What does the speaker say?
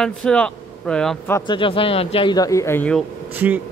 次哦，瑞安发这叫三阳嘉义的1NU 7。